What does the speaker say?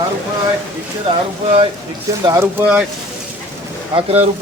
रुपये, 110 रुपये, 110 रुपये, 11 रुपये.